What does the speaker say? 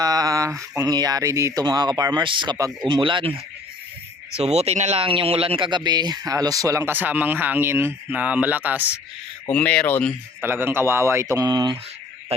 Pangyayari dito mga ka-farmers kapag umulan. So buti na lang yung ulan kagabi, halos walang kasamang hangin na malakas. Kung meron, talagang kawawa itong.